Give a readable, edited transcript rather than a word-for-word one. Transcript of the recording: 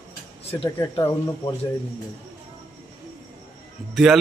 সেটাকে একটা অন্য পর্যায়ে নিয়ে যাবে। দেয়ালে।